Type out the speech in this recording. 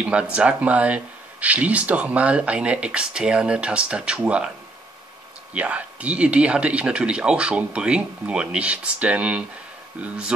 Hat, sag mal, schließ doch mal eine externe Tastatur an. Ja, die Idee hatte ich natürlich auch schon, bringt nur nichts, denn